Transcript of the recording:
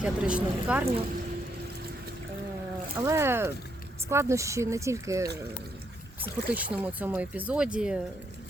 Психіатричну лікарню. Але складнощі не тільки в психотичному цьому епізоді.